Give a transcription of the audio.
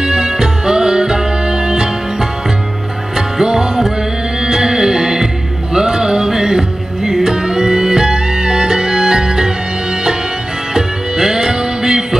But I'll go away loving you. There'll be